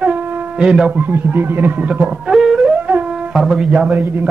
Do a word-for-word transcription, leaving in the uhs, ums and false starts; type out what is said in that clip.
E ndaw ko suusi deeɗi ene Fuuta Tooro. Farba wi jamareji ɗi.